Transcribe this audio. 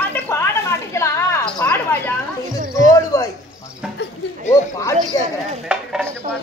பாட மாட்டீங்களா? பாடுவாயா? இது தோல்வாய். ஓ, பாட்டு கேக்குறேன்.